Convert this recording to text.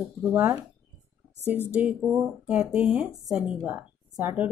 शुक्रवार। Six day को कहते हैं शनिवार। सैटरडे।